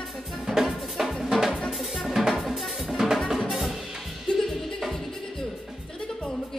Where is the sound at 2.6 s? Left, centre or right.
Centre.